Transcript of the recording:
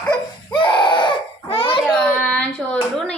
हो देवांश, ओरडू.